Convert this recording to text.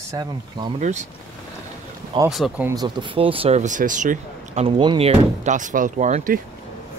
7 kilometers. Also comes with the full service history and 1 year Das WeltAuto warranty.